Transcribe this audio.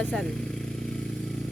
สั่น